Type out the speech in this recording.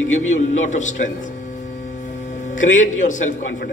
Give you a lot of strength. Create your self-confidence.